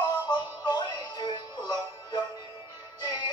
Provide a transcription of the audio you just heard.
Mong nói chuyện lòng dân. Chỉ.